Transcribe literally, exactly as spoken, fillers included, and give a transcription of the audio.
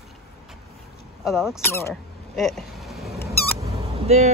Oh, that looks newer. It. There.